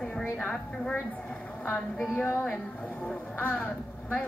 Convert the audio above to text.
Right afterwards on video, and my